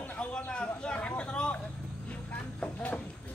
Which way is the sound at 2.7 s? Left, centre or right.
Left.